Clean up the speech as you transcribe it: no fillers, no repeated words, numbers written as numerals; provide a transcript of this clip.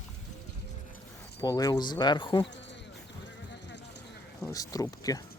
Полив зверху. Ось трубки.